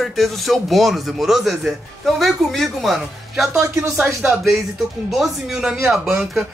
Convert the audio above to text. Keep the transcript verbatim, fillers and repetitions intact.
Certeza o seu bônus, demorou, Zezé? Então vem comigo, mano. Já tô aqui no site da Blaze, tô com doze mil na minha banca.